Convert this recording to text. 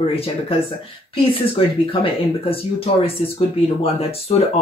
Because peace is going to be coming in, because you Tauruses could be the one that stood up.